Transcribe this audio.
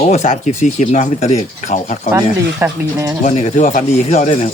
โอ้สามคลิปสี่คลิปเนาะมีแต่เลขเขาคักเขา ฝัน เนี่ย ดีคักดีแน่ วันนี้ก็ถือว่าฝันดีคือเอาได้เนี่ย